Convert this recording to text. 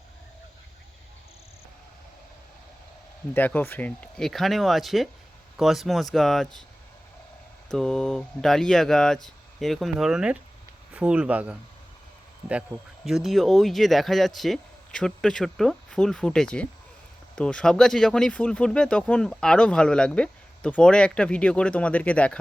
দেখো ফ্রেন্ড, এখানেও আছে কসমস গাছ, তো ডালিয়া গাছ, এরকম ধরনের ফুল বাগান। দেখো, যদিও ওই যে দেখা যাচ্ছে ছোট্ট ছোট্ট ফুল ফুটেছে, তো সব গাছে যখনই ফুল ফুটবে তখন আরও ভালো লাগবে। তো পরে একটা ভিডিও করে তোমাদেরকে দেখা।